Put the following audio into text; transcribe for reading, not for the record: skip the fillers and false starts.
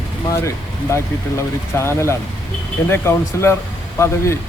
ഉണ്ടാക്കിയിട്ടുള്ള ഒരു ചാനലാണ്. എന്റെ കൗൺസിലർ പദവി.